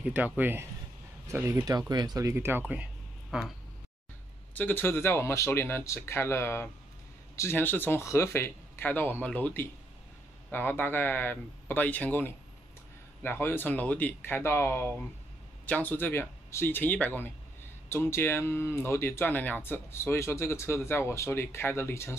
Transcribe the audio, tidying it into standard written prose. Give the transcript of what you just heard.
一个吊柜，这里一个吊柜，这里一个吊柜，啊，这个车子在我们手里呢，只开了，之前是从合肥开到我们娄底，然后大概不到1000公里，然后又从娄底开到江苏这边是1100公里，中间娄底转了2次，所以说这个车子在我手里开的里程。